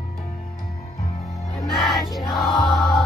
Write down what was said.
Imagine all.